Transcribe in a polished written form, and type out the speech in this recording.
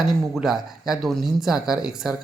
आणि मूग डाळ या दोन्हींचा आकार एकसारखा.